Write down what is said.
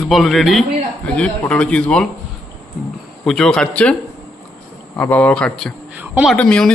বল ready, এই যে potato cheese ball, পুচো খাচ্ছে আর বাবাও খাচ্ছে। ও মা, একটা মেয়োনিজ।